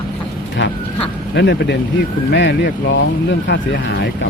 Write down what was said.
ค่ะ ครับ ค่ะ และในประเด็นที่คุณแม่เรียกร้องเรื่องค่าเสียหายกับ